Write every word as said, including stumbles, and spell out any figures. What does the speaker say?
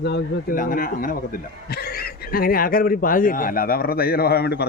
ഇല്ല, അങ്ങനെ അങ്ങനെ വെക്കത്തില്ല. അങ്ങനെ ആൾക്കാർ പറ്റി പാകില്ല. ആ, അല്ല, അത് അവരുടെ തൈ ചിലവാകാൻ വേണ്ടി.